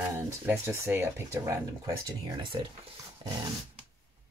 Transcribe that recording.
And let's just say I picked a random question here and I said,